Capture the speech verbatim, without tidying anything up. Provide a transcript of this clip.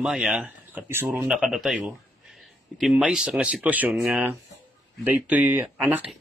Ket isuro na kadatayo iti maysa nga sitwasyon nga daytoy anak.